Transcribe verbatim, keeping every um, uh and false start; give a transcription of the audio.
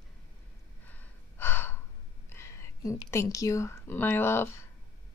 Thank you, my love.